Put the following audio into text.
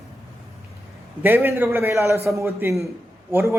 தேவேந்திரகுல வேளாளர் சமூகத்தின் 1.